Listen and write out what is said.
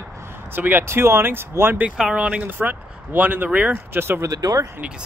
So we got two awnings, one big power awning in the front, one in the rear, just over the door, and you can